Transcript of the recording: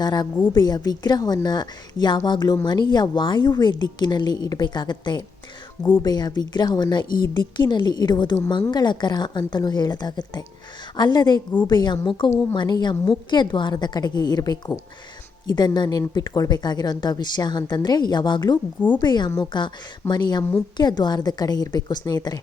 ಗೂಬೆಯ ವಿಗ್ರಹವನ್ನು ಯಾವಾಗಲೂ ಮನೆಯ ವಾಯುವ್ಯ ದಿಕ್ಕಿನಲ್ಲಿ ಇಡಬೇಕಾಗತ್ತೆ. ಗೂಬೆಯ ವಿಗ್ರಹವನ್ನು ಈ ದಿಕ್ಕಿನಲ್ಲಿ ಇಡುವುದು ಮಂಗಳಕರ ಅಂತಲೂ ಹೇಳೋದಾಗತ್ತೆ. ಅಲ್ಲದೆ ಗೂಬೆಯ ಮುಖವು ಮನೆಯ ಮುಖ್ಯ ದ್ವಾರದ ಕಡೆಗೆ ಇರಬೇಕು. ಇದನ್ನು ನೆನಪಿಟ್ಕೊಳ್ಬೇಕಾಗಿರೋಂಥ ವಿಷಯ ಅಂತಂದರೆ ಯಾವಾಗಲೂ ಗೂಬೆಯ ಮುಖ ಮನೆಯ ಮುಖ್ಯ ದ್ವಾರದ ಕಡೆ ಇರಬೇಕು ಸ್ನೇಹಿತರೆ.